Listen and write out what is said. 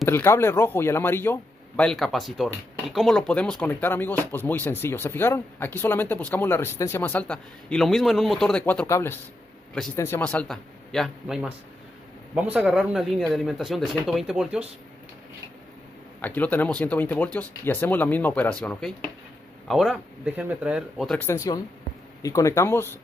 Entre el cable rojo y el amarillo va el capacitor. ¿Y cómo lo podemos conectar, amigos? Pues muy sencillo. ¿Se fijaron? Aquí solamente buscamos la resistencia más alta. Y lo mismo en un motor de 4 cables. Resistencia más alta. Ya, no hay más. Vamos a agarrar una línea de alimentación de 120 voltios. Aquí lo tenemos, 120 voltios. Y hacemos la misma operación, ¿ok? Ahora déjenme traer otra extensión. Y conectamos.